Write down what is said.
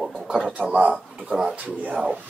Kukata tamaa kutokana na timu yao.